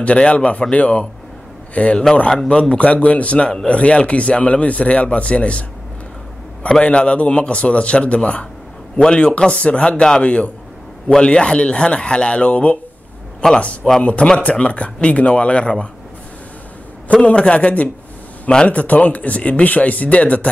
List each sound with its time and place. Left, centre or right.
0.0 s a man's voice: left
6.8 s speech: left
14.0 s speech: centre
17.1 s speech: left